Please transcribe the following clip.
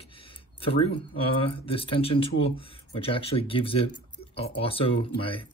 through this tension tool, which actually gives it also my